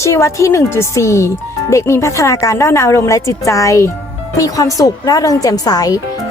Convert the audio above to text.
ชี้วัดที่ 1.4 เด็กมีพัฒนาการด้านอารมณ์และจิตใจ มีความสุขร่าเริงแจ่มใส